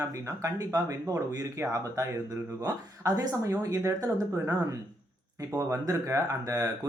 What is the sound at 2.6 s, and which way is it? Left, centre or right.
Speech, right.